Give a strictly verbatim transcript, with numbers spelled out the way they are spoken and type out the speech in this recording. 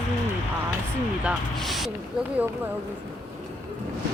아십니다. 여기 엄마 여기.